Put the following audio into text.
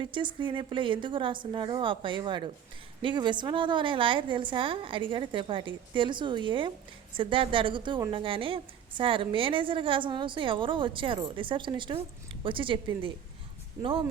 పిచ్చి screen play ఎందుకు రాస్తున్నాడో ఆ పైవాడు. నీకు విశ్వనాథం అనే లాయర్ తెలుసా? అడిగాడు త్రిపాఠి. తెలుసు. ఏ? సిద్ధార్థ అడుగుతూ ఉండగానే, సార్ మేనేజర్ కోసం ఎవరో వచ్చారు, రిసెప్షనిస్టు వచ్చి చెప్పింది. నో.